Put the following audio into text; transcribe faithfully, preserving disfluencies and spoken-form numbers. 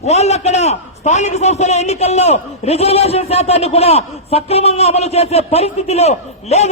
వాళ్ళు అక్కడ స్థానిక సంస్థల ఎన్నికల్లో రిజర్వేషన్ శాతాన్ని కూడా సక్రమంగా అమలు చేసే పరిస్థితిలో లేదు.